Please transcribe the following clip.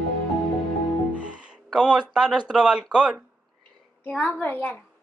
¿Cómo está nuestro balcón? Que vamos por el llano.